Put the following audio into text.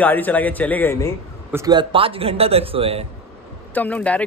गाड़ी चला के चले गए नहीं, उसके बाद 5 घंटा तक सोए हैं। तो हम लोग डायरेक्ट।